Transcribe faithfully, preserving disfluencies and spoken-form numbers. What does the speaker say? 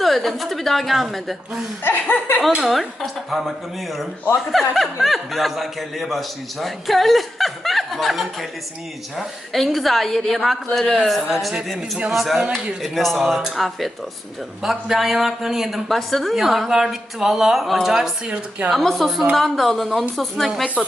Öyle demişti, bir daha gelmedi. Onur. Parmaklarımı yiyorum. O hakikaten çok iyi. Birazdan kelleye başlayacağım. Kelle. Balığın kellesini yiyeceğim. En güzel yeri yanakları. Sana bir şey diyeyim mi? Biz Çok güzel. yanaklarına girdik Eline vallahi. sağlık. Afiyet olsun canım. Bak ben yanaklarını yedim. Başladın mı? Yanaklar bitti valla. Acayip sıyırdık yani. Ama sosundan da alın. Onun sosuna ekmek.